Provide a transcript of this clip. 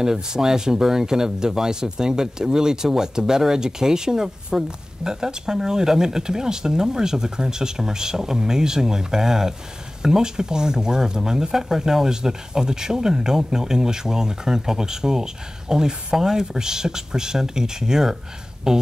Of slash and burn kind of divisive thing, but really to what? To better education or for... That's primarily it. I mean, to be honest, the numbers of the current system are so amazingly bad, and most people aren't aware of them. And the fact right now is that of the children who don't know English well in the current public schools, only 5 or 6% each year.